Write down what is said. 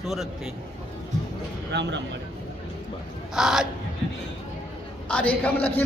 સુરતથી. રામ રામ મળે. આ રેખામાં લખેલું.